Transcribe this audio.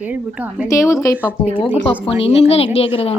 ಕೇಳಿಬಿಟ್ಟು ಆಮೇಲೆ ದೇವದ ಕೈ ಪಾಪು, ಹೋಗು ಪಾಪು, ನಿನ್ನಿಂದ ನೆಗಡಿ ಆಗಿರೋದು.